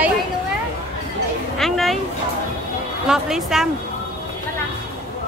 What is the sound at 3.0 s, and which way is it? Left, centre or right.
Speech, centre.